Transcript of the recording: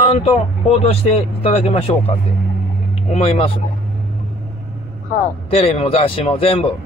ゃんと報道していただきましょうかって思いますね。はテレビも雑誌も全部。